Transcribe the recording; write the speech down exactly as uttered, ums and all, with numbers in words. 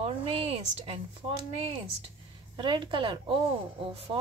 Nest, N for nest. Red color, O, O for